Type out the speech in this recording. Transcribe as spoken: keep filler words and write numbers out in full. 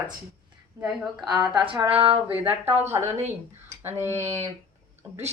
আছি। যাই হোক, আর তাছাড়া ওয়েদারটাও ভালো নেই, মানে।